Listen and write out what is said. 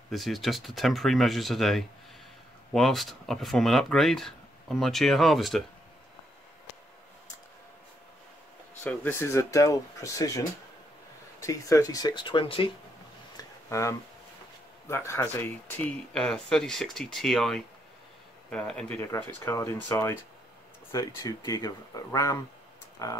This is just a temporary measure today whilst I perform an upgrade on my chia harvester. So this is a Dell Precision T3620. That has a 3060 Ti NVIDIA graphics card inside, 32 gig of RAM.